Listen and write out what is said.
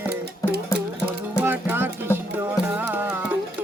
মধুমাখা কৃষ্ণ নাম।